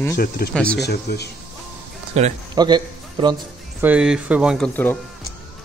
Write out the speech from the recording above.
7-3 pinos, 7-2. Segurei. Ok, pronto. Foi bom enquanto durou.